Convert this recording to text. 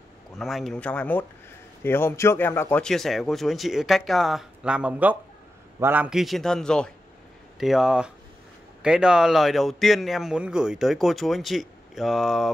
Của năm 2021. Thì hôm trước em đã có chia sẻ với cô chú anh chị cách làm mầm gốc và làm ki trên thân rồi. Thì cái lời đầu tiên em muốn gửi tới cô chú anh chị.